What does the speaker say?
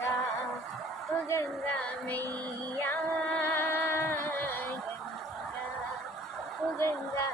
ओ गंगा मैया, गंगा ओ गंगा।